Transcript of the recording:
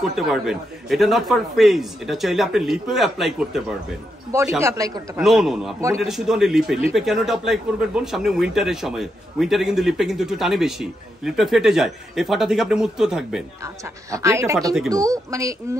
করতে পারবেন। এটা not for face, এটা চাইলে আপনি লিপেও অ্যাপ্লাই করতে পারবেন। বডিতে অ্যাপ্লাই করতে পারবেন। No no no আপু, এটা শুধু অনলি লিপে। লিপে কেন এটা অ্যাপ্লাই করবেন বোন? সামনে উইন্টারের সময়, উইন্টারে কিন্তু লিপটা কিন্তু একটু টানে বেশি, লিপটা ফেটে যায়, এই ফাটা থেকে আপনি মুক্ত থাকবেন। আচ্ছা, আপনি একটা ফাটা থেকে মানে।